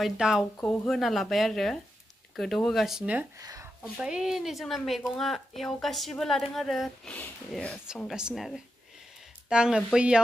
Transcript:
दाउखौ होना लाबाय आरो गोदौ होगासिनो। ओमफ्राय नै जोंना मैगङा बेयाव गासिबो लादों आरो संगासिनो आरो दा आङो बैयाव।